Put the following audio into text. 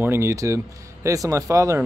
Morning, YouTube. Hey, so my father-in